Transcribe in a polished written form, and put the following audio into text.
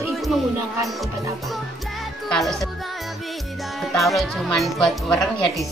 Ibu menggunakan obat apa? Kalau setahu cuman buat wereng ya di.